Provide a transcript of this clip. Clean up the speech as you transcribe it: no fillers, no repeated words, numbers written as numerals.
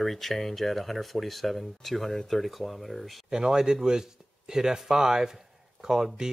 Change at 147, 230 kilometers. And all I did was hit F5, called B.